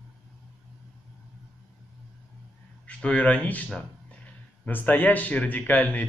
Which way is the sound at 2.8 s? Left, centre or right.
Left.